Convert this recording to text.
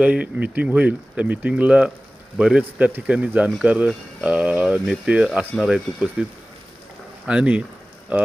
काही मीटिंग होईल त्या मीटिंगला बरेच त्या ठिकाणी जाणकार नेते असणार आहेत उपस्थित आणि.